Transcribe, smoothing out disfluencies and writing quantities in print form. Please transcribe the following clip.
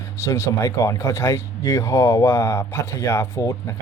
ซึ่งสมัยก่อนเขาใช้ยี่ห้อว่าพัทยาฟู้ดนะ